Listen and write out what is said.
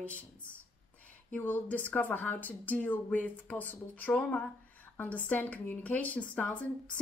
You will discover how to deal with possible trauma, understand communication styles, and